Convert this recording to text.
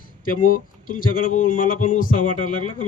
त्यामुळं तुमच्याकडे बघून मला पण उत्साह वाटायला लागला का.